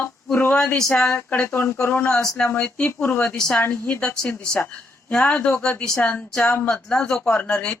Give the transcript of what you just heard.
पूर्व दिशाकडे तोंड करून असल्यामुळे ती पूर्व दिशा आणि ही दक्षिण दिशा, ह्या दोघं दिशांच्या मधला जो कॉर्नर आहे.